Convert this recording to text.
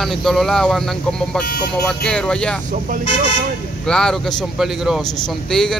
Y todos los lados andan como vaqueros allá. ¿Son peligrosos ellos? Claro que son peligrosos, son tigres.